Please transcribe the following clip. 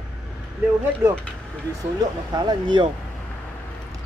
nêu hết được bởi vì số lượng nó khá là nhiều.